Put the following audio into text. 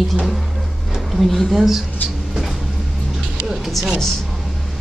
Do we need those? Look, it's us.